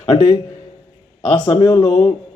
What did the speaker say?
అంటే ఆ సమయంలో.